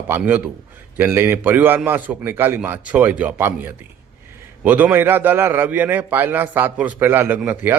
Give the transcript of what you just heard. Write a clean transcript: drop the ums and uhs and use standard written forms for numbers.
પામ્યું હતું, જેને લઈને પરિવારમાં શોકની કાલીમાં છવાઈ જવા પામી હતી. વધુમાં હીરા દલાલ રવિ અને પાયલના 7 વર્ષ પહેલા લગ્ન થયા.